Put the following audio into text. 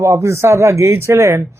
অফিসাররা গিয়েছিলেন।